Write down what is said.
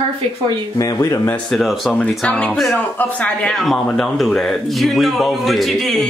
Perfect for you. Man, we done messed it up so many times. Dominique put it on upside down. Mama, don't do that. You know what you did. We both did it.